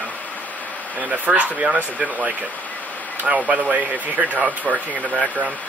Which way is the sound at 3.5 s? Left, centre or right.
Right.